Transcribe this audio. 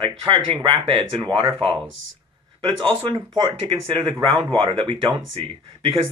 Like charging rapids and waterfalls. But it's also important to consider the groundwater that we don't see, because